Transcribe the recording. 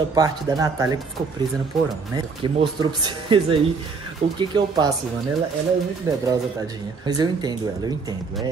Parte da Natália que ficou presa no porão, né? Porque mostrou pra vocês aí o que que eu passo, mano. Ela é muito medrosa, tadinha. Mas eu entendo ela, eu entendo.